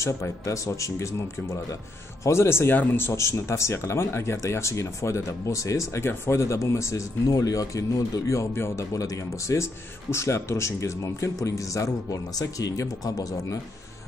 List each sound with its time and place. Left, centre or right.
0.0 s speech: left
8.3 s speech: left